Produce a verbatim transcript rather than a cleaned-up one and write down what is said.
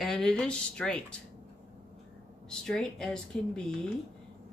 And it is straight. Straight as can be.